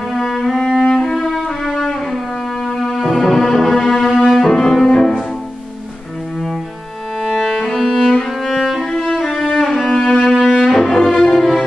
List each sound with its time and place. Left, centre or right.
0.1 s cello: centre
0.8 s music: centre
1.1 s music: centre
7.2 s music: centre
9.0 s music: centre
9.6 s cello: centre
10.8 s music: centre